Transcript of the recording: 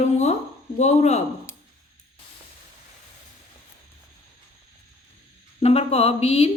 ও গৌরব। Number ক, বীর।